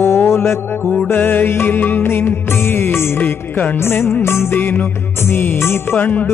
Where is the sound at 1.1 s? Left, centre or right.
Left.